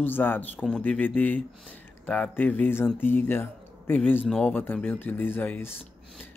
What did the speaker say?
Usados como DVD, tá? TVs antigas, TVs novas também utiliza isso.